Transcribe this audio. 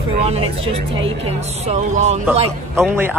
Everyone, and it's just taking so long. But like only